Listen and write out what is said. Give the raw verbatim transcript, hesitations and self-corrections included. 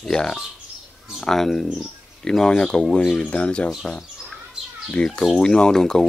Yeah, and inwang'o nyaka kawuono ni dhano chako ka bi inwang'o dong'.